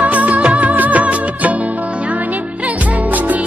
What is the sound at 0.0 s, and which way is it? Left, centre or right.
Music, right.